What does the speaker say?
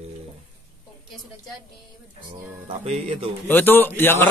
Oke, sudah jadi wedusnya. Oh, tapi itu. Oh, itu yang.